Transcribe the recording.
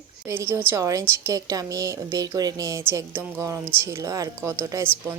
তো এদিকে হচ্ছে অরেঞ্জ কেকটা আমি বের করে নিয়েছি, একদম গরম ছিল আর কতটা স্পঞ্জ।